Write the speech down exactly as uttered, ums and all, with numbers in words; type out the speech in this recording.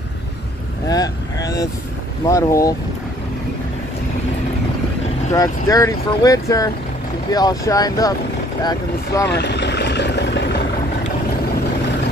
Yeah, this mud hole. Truck's dirty for winter. Should be all shined up back in the summer.